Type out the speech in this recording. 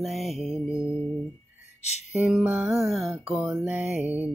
Shema Koleinu.